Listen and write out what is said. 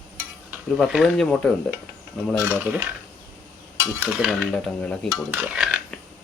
ഒരു 10-15 മുട്ടയുണ്ട്. നമ്മളതിന്റെ അകത്തോട്ട് ഇട്ടിട്ട് നല്ലതായിട്ട് അങ്ങ് ഇളക്കി കൊടുക്കുക.